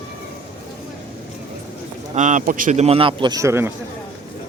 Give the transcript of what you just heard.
А поки що йдемо на площу ринок.